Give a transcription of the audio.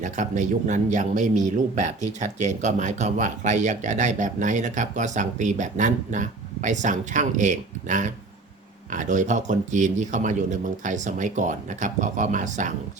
นะครับในยุคนั้นยังไม่มีรูปแบบที่ชัดเจนก็หมายความว่าใครอยากจะได้แบบไหนนะครับ ก็สั่งตีแบบนั้นนะไปสั่งช่างเองนะ โดยเฉพาะคนจีนที่เข้ามาอยู่ในเมืองไทยสมัยก่อนนะครับเขาก็มาสั่ง